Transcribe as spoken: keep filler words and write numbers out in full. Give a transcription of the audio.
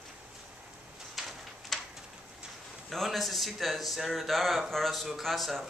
No necesita cerradura para su casa.